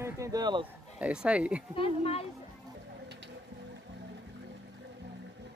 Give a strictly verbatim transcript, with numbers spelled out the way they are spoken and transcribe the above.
Tem delas. É isso aí. Mas...